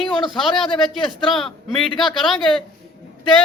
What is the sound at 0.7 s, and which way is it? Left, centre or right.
A woman's voice, centre.